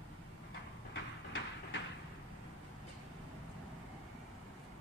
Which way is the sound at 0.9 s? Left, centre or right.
Left.